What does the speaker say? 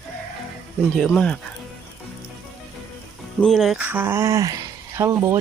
มันเยอะมาก นี่เลยค่ะ ข้างบน